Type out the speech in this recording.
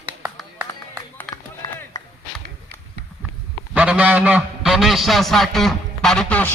दरम्यान गणेशासाठी पारितोषिक.